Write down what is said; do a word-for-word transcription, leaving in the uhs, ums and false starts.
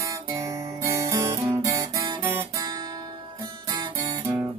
(no speech)